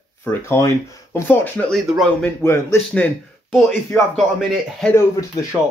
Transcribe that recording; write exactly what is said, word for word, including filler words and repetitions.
for a coin. Unfortunately, the Royal Mint weren't listening, but if you have got a minute, head over to the short.